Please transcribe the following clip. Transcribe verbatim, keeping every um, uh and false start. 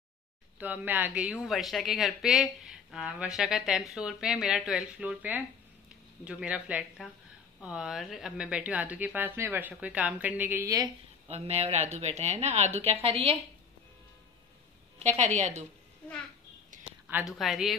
तो अब मैं आ गई हूँ वर्षा के घर पे। वर्षा का टेंथ फ्लोर पे है, मेरा ट्वेल्थ फ्लोर पे है जो मेरा फ्लैट था। और अब मैं बैठी हूँ आदू के पास में। वर्षा कोई काम करने गई है और मैं और आदू बैठे हैं ना। आदू क्या खा रही है? क्या खा रही है आदू? आदू खा रही है।